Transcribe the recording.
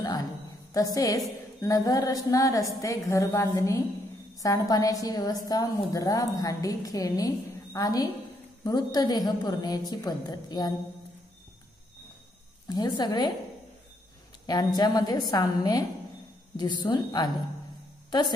आले. तसेच नगररचना, रस्ते, घरबांधणी, सांडपाण्याची व्यवस्था, मुद्रा, भांडी, खेळणी आणि मृतदेह पुरण्याची पद्धत हे सगळे यांच्यामध्ये साम्य दिसून आले. तसेच.